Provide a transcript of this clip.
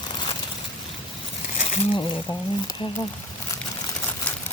อีกดอกหนึ่งค่ะ